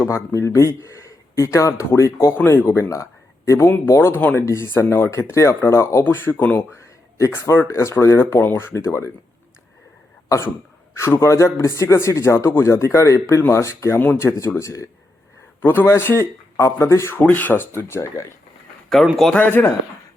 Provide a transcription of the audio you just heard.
ভাগ মিলবেই, এটা ধরে কখনো এগোবেন না এবং বড় ধরনের ডিসিশান নেওয়ার ক্ষেত্রে আপনারা অবশ্যই কোনো এক্সপার্ট অ্যাস্ট্রোলজারের পরামর্শ নিতে পারেন। আসুন শুরু করা যাক। বৃশ্চিক রাশির জাতক ও জাতিকার এপ্রিল মাস কেমন যেতে চলেছে। প্রথমে আসি আপনাদের শরীর স্বাস্থ্যের জায়গায়, কারণ কথায় আছে না,